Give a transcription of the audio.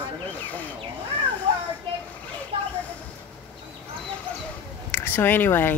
So anyway,